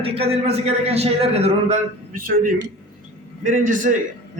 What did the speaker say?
Dikkat edilmesi gereken şeyler nedir? Onu ben bir söyleyeyim. Birincisi,